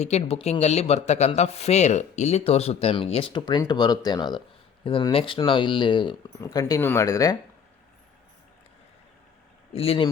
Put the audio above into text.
Ticket ಬುಕ್ಕಿಂಗಲ್ಲಿ ಬರ್ತಕ್ಕಂಥ fair ಇಲ್ಲಿ ತೋರಿಸುತ್ತೆ ನಮಗೆ, ಎಷ್ಟು ಪ್ರಿಂಟ್ ಬರುತ್ತೆ ಅನ್ನೋದು. ಇದನ್ನು ನೆಕ್ಸ್ಟ್ ನಾವು ಇಲ್ಲಿ ಕಂಟಿನ್ಯೂ ಮಾಡಿದರೆ ಇಲ್ಲಿ ನಿಮಗೆ.